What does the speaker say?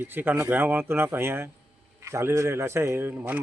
શિક્ષિકાનું ગેરવર્તણૂક અહીંયા ચાલી રહેલા છે. એ મન.